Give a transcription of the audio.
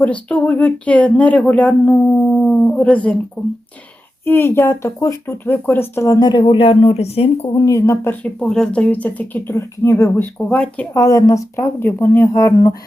Використовують нерегулярну резинку. І я також тут використала нерегулярну резинку. Вони на перший погляд здаються такі трошки ніби вузькуваті, але насправді вони гарно.